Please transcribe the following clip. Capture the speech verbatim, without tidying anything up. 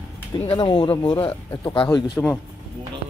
Tingin ka na mura-mura. Ito kahoy gusto mo. Mura.